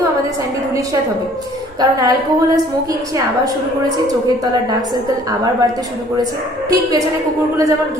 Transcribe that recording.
আমাদের স্যান্ডি ধুলিস্যাৎ হবে, কারণ অ্যালকোহল আর স্মোকিং সে আবার শুরু করেছে, চোখের তলার ডার্ক সার্কেল আবার বাড়তে শুরু করেছে। ঠিক পেছনে কুকুরগুলো যেমন।